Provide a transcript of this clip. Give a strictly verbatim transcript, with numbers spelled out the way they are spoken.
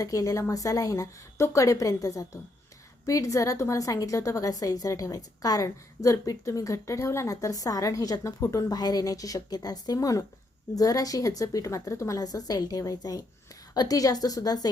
केलेला मसाला आहे ना, तो कडेपर्यंत जातो. पीठ जरा तुम्हाला सांगितलं होतं बघा सैलसर ठेवायचं, कारण जर पीठ तुम्ही घट्ट ठेवला ना तर सारण ह्याच्यातनं फुटून बाहेर येण्याची शक्यता असते, म्हणून जराशी ह्याचं पीठ मात्र तुम्हाला असं सैल ठेवायचं आहे. अति जास्तसुद्धा सैल.